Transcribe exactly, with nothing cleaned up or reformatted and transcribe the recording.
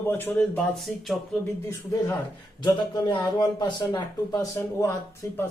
বছরের বার্ষিক চক্রবৃদ্ধি সুদের হার যথাক্রমে R one percent, R two percent ও আর থ্রি।